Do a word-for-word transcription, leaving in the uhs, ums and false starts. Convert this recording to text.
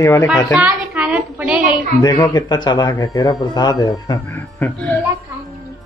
ये वाले खाते हैं। प्रसाद खाना तो पड़ेगा ही। देखो कितना चालाक है, कह रहा प्रसाद है। केला खाना।